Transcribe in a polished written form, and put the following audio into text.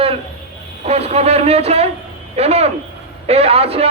খোঁজ খবর নিয়েছে এবং এই আসিয়া।